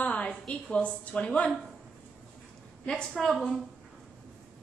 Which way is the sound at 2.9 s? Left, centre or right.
Centre.